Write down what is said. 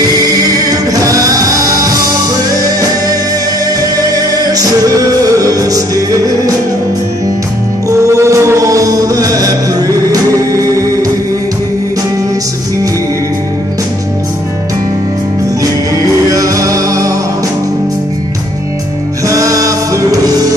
How precious did oh that grace appear the hour I first.